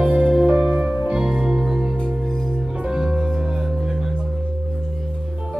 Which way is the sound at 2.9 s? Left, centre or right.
Centre.